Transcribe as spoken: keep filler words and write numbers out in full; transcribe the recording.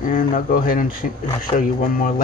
And I'll go ahead and sh show you one more.